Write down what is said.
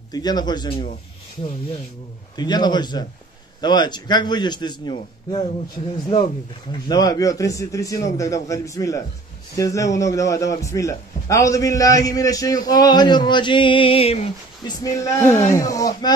Ты где находишься у него? Все, я его. Ты где находишься? Давай, как выйдешь ты с него? Я его через ноги выхожу. Давай, бьё, тряси, тряси ногу тогда, выходи, бисмилля. Через левую ногу, давай, давай, бисмилля. أعوذ بالله من الشيطان الرجيم. بسم الله الرحمن.